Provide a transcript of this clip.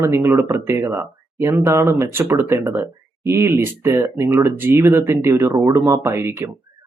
നിങ്ങളുടെ പ്രത്യേകത? എന്താണ് മെച്ചപ്പെടുത്തേണ്ടത്? ഈ ലിസ്റ്റ് നിങ്ങളുടെ ജീവിതത്തിന്റെ ഒരു റോഡ് മാപ്പായിരിക്കും.